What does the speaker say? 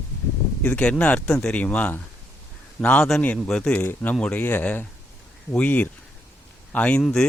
இதுக்கு என்ன அர்த்தம் தெரியுமா? நாதன் என்பது நம்முடைய உயிர். 5.